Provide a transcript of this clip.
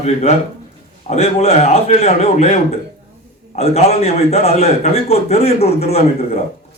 இருக்கிறார். அதே போல ஆஸ்திரேலியாவிலே ஒரு லே அவுட், அது காலனி அமைத்தார். அதுல கவிக்கோ தெரு என்று ஒரு தெரு அமைத்திருக்கிறார்.